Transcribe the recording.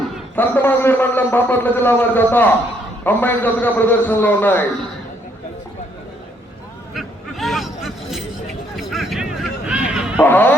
సంతమాగులూరు మండలం బాపట్ల జిల్లా వారి జత కంబైన్ జతగా ప్రదర్శనలో ఉన్నాయి.